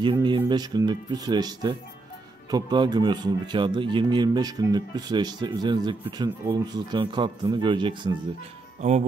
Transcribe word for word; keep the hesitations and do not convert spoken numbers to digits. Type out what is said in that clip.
yirmi yirmi beş günlük bir süreçte toprağa gömüyorsunuz bu kağıdı. yirmi yirmi beş günlük bir süreçte üzerinizdeki bütün olumsuzlukların kalktığını göreceksinizdir. Ama bu